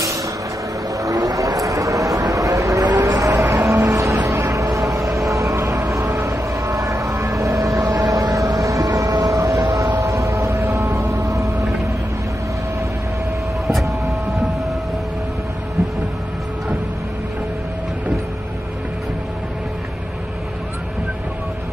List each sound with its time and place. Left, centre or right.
0.9 s vehicle: right
3.2 s music: right
3.4 s music: right
3.9 s vehicle: right
9.6 s civil defense siren: right
10.8 s vehicle: right
11.1 s vehicle: right